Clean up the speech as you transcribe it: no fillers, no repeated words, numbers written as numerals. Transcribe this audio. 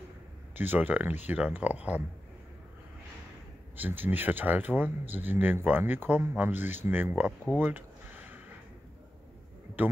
Die sollte eigentlich jeder andere auch haben. Sind die nicht verteilt worden? Sind die nirgendwo angekommen? Haben sie sich nirgendwo abgeholt?